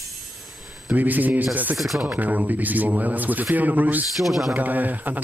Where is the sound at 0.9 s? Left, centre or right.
Right.